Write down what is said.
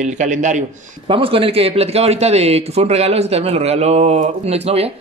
El calendario. Vamos con el que platicaba ahorita de que fue un regalo. Este también me lo regaló una exnovia.